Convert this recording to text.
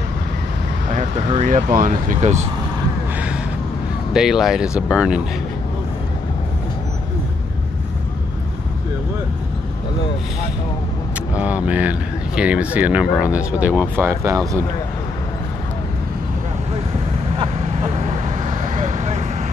I have to hurry up on is because daylight is a burning. Oh man, you can't even see a number on this, but they want 5,000.